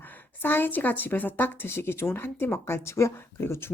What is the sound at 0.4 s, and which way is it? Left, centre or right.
Speech, left.